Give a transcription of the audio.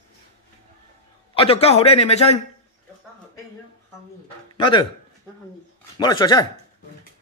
Ob cov koj haus dej ne me Tsheej. Nyob twg? Muab los xyuas saib.